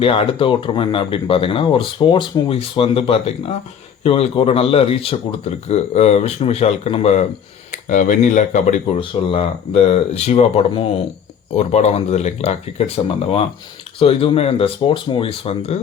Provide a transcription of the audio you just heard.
அடுத்த ஒற்றுமை என்ன அப்படின்னு பார்த்தீங்கன்னா, ஒரு ஸ்போர்ட்ஸ் மூவிஸ் வந்து பார்த்திங்கன்னா இவங்களுக்கு ஒரு நல்ல ரீச்சை கொடுத்துருக்கு. விஷ்ணு விஷாலுக்கு நம்ம வெண்ணிலா கபடி குழு சொல்லலாம். இந்த ஜீவா படமும் ஒரு படம் வந்தது இல்லைங்களா, கிரிக்கெட் சம்மந்தமாக. ஸோ இதுவுமே அந்த ஸ்போர்ட்ஸ் மூவிஸ் வந்து